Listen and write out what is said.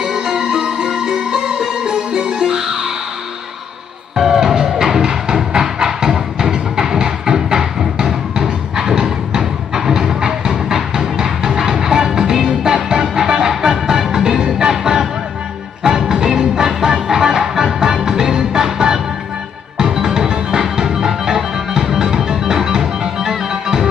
(no speech)